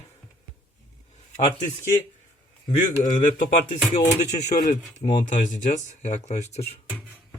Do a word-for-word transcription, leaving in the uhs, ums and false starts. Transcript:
Hard diski büyük, laptop hard diski olduğu için şöyle montajlayacağız. Yaklaştır.